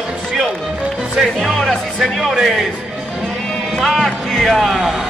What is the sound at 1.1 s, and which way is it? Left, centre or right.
Speech, centre.